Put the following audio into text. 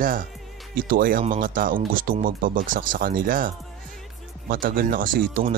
Ito ay ang mga taong gustong magpabagsak sa kanila. Matagal na kasi itong